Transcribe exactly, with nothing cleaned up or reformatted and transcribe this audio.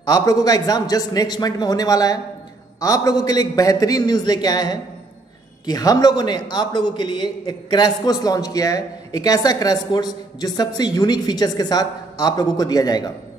आप लोगों का exam just next month में होने वाला है। आप लोगों के लिए एक बेहतरीन न्यूज़ लेके आए हैं कि हम लोगों ने आप लोगों के लिए एक crash course launch किया है, एक ऐसा क्रैश कोर्स जो सबसे यूनिक फीचर्स के साथ आप लोगों को दिया जाएगा।